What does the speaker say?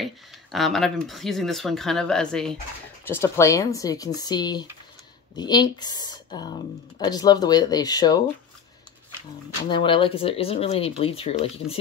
And I've been using this one kind of as just a play-in, so you can see the inks. I just love the way that they show. And then what I like is there isn't really any bleed through. Like you can see